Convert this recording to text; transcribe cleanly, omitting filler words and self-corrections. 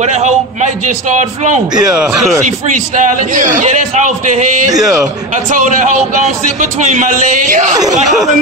But that hoe might just start flowing. Yeah. She freestyling. Yeah, that's off the head. Yeah. I told that hoe gon' sit between my legs. Yeah.